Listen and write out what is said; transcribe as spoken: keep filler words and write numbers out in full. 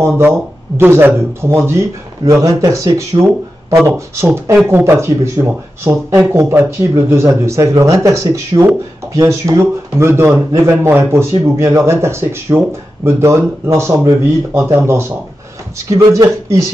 Deux à deux. Autrement dit, leur intersection, pardon, sont incompatibles, excusez-moi, sont incompatibles deux à deux. C'est-à-dire que leur intersection, bien sûr, me donne l'événement impossible, ou bien leur intersection me donne l'ensemble vide en termes d'ensemble. Ce qui veut dire ici,